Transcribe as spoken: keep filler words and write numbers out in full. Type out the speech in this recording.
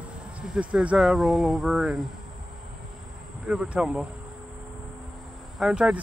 So just as a rollover and a bit of a tumble. I haven't tried to